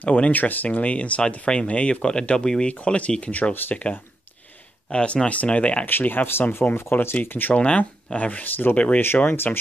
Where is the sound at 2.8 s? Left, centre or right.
Left.